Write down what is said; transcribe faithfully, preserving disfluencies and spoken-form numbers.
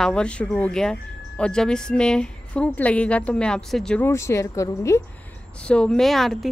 Flower शुरू हो गया और जब इसमें फ्रूट लगेगा तो मैं आपसे ज़रूर शेयर करूँगी। सो, मैं आरती।